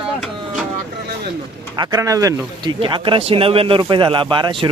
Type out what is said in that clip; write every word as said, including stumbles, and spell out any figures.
अकरा नव्याण्णव. ठीक आहे, अकराशे नव्याण्णव रुपये झाला, बाराशे.